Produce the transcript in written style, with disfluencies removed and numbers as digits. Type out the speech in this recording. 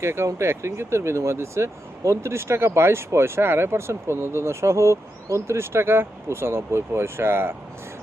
অ্যাকাউন্টে এক রিঙ্গিতের বিনিময় দিচ্ছে 29 টাকা 22 পয়সা, 2.5% প্রণোদনা সহ 29 টাকা 95 পয়সা।